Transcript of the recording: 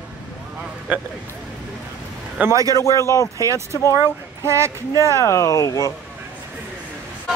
Am I gonna wear long pants tomorrow? Heck no!